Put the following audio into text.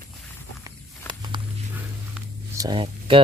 50.